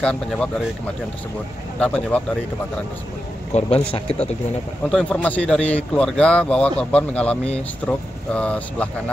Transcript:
Penyebab dari kematian tersebut dan penyebab dari kebakaran tersebut. Korban sakit atau gimana, Pak? Untuk informasi dari keluarga bahwa korban mengalami stroke sebelah kanan.